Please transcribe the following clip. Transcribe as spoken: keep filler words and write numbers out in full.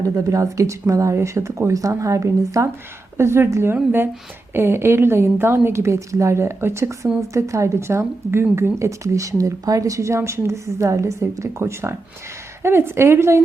Da biraz gecikmeler yaşadık. O yüzden her birinizden özür diliyorum ve Eylül ayında ne gibi etkilerle açıksınız detaylıca gün gün etkileşimleri paylaşacağım şimdi sizlerle sevgili koçlar. Evet, Eylül ayının